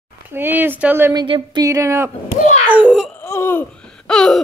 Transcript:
Please don't let me get beaten up. Oh, oh, oh.